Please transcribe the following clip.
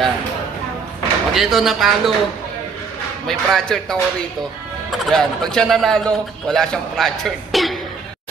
Yan. Pag ito natalo, may project ako rito. Yan. Pag siya nanalo, wala siyang project.